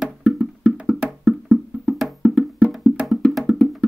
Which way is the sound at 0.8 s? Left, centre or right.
Centre.